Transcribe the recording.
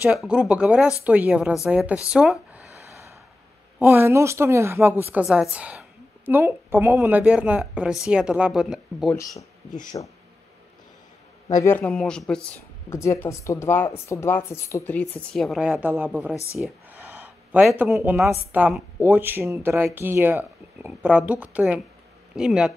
Грубо говоря, 100 евро за это все. Ой, ну что мне могу сказать? Ну, по-моему, наверное, в России я дала бы больше еще. Наверное, может быть, где-то 120-130 евро я дала бы в России. Поэтому у нас там очень дорогие продукты. Именно.